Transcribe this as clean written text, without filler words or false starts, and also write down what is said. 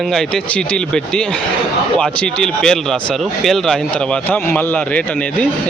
అయితే చీటీలు పెట్టి ఆ చీటీలు పేర్లు రాస్తారు. పేర్లు రాసిన తర్వాత మళ్ళా రేట్ అనేది.